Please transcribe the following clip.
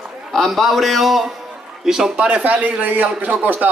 Amb Aureo i son pare Fèlix ahí al seu costat.